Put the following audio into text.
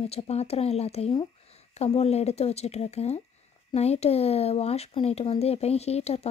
வச்ச பாத்திரம் எல்லாத்தையும் கபோர்டில் எடுத்து வச்சிட்ருக்கேன். நைட்டு வாஷ் பண்ணிவிட்டு வந்து எப்பயும் ஹீட்டர்.